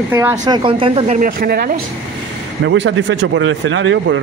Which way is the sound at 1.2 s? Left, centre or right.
Right.